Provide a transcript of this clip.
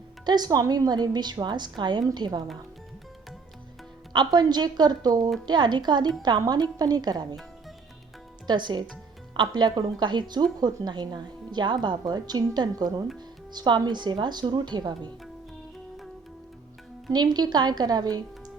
तर स्वामींवरील विश्वास कायम ठेवावा. आपण जे करतो ते अधिकाधिक प्रामाणिकपणे करावे. तसेच आपल्याकडून काही चूक होत नाही ना याबाबत चिंतन करून स्वामी सेवा सुरू ठेवावी. नेमके काय करावे?